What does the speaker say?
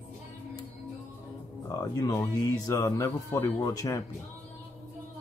You know, he's never fought a world champion.